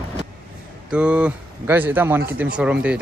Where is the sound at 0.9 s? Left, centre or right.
Centre.